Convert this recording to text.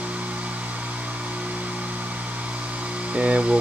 And we'll